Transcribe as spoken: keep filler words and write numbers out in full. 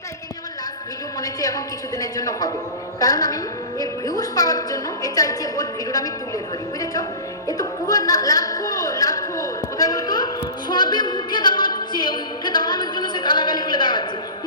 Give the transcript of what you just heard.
একে নিয়ে আমার লাস্ট ভিডিও মনে হচ্ছে এখন কিছুদিনের জন্য হবে, কারণ আমি এর ভিউজ পাওয়ার জন্য এ চাইছে ওর ভিডিওটা আমি তুলে ধরি, বুঝেছো? এ তো পুরো লাখো লাখো কোথায় বলতো, সবে উঠে দাঁড়াচ্ছে, উঠে দাঁড়ানোর জন্য সে গালাগালি করে দাঁড়াচ্ছে।